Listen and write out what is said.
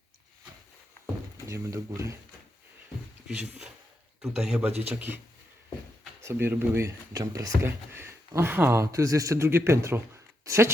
Idziemy do góry. Tutaj chyba dzieciaki sobie robiły jumperskę. Aha, tu jest jeszcze drugie piętro. Trzecie.